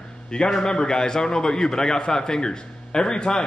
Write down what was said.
You got to remember, guys, I don't know about you, but I got fat fingers. Every time.